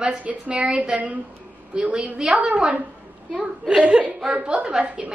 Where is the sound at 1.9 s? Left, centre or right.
Centre.